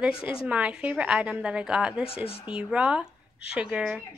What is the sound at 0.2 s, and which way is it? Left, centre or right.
A woman's voice, centre.